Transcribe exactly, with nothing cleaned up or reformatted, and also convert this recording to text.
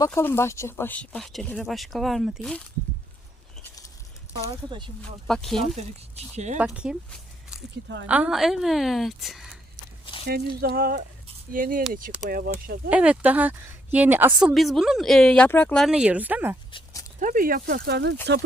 Bakalım bahçe, baş, bahçelere başka var mı diye. Arkadaşım var. Bakayım. Çiçeği. Bakayım. İki tane. Aa evet. Henüz daha yeni yeni çıkmaya başladı. Evet, daha yeni. Asıl biz bunun e, yapraklarını yiyoruz değil mi? Tabii yapraklarının sapı.